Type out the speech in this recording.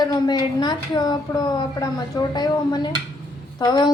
મેળ ના થયો આપણો, આપણામાં ચોટ આવ્યો મને. તો હવે હું.